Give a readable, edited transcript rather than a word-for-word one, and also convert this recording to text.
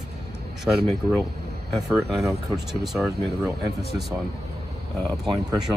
Try to make a real effort, and I know Coach Tibesar has made a real emphasis on applying pressure.